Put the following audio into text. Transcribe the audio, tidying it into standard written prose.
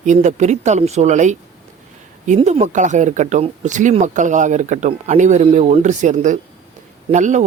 இந்த பிரித்தாளும் சூழலை இந்து மக்களாக இருக்கட்டும், முஸ்லீம் மக்களாக இருக்கட்டும், அனைவருமே ஒன்று சேர்ந்து நல்ல.